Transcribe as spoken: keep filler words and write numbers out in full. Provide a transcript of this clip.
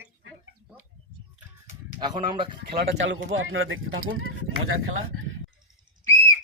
এখন আমরা খেলাটা চালু করব, আপনারা দেখতে থাকুন মজার খেলা।